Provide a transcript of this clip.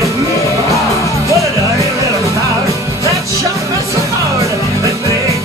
What a dirty little coward that shot me so hard that made.